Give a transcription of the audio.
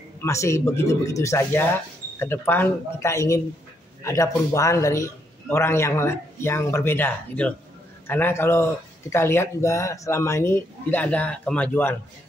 Masih begitu-begitu saja. Ke depan kita ingin ada perubahan dari orang yang berbeda gitu loh. Karena kalau kita lihat juga selama ini tidak ada kemajuan.